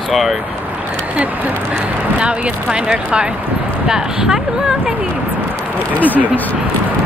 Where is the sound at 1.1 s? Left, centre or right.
Right.